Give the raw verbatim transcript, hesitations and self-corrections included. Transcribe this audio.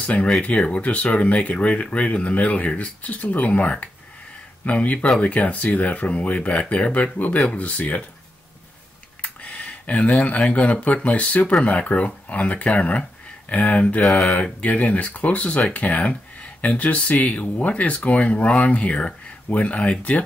Thing right here. We'll just sort of make it right, right in the middle here, just, just a little mark. Now you probably can't see that from way back there, but we'll be able to see it. And then I'm gonna put my super macro on the camera and uh, get in as close as I can and just see what is going wrong here when I dip.